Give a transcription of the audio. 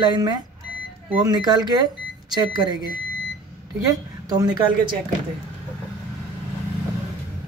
Line में, वो हम निकाल के चेक करेंगे। ठीक है, तो हम निकाल के चेक करते हैं।